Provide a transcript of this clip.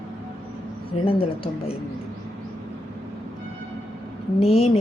298.